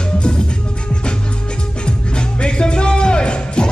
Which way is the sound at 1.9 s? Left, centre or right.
Left.